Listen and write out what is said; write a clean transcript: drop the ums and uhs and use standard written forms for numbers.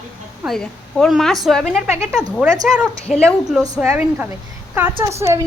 ওই যে ওর মা সয়াবিনের প্যাকেটটা ধরেছে আর ও ঠেলে উঠলো, সয়াবিন খাবে, কাঁচা সয়াবিন।